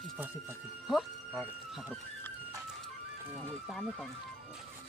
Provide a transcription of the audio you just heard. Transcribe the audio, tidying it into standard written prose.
પછી પછી. હો. સારું. સારું, બોલતા નહીં તમે.